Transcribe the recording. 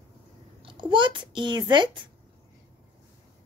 What is it?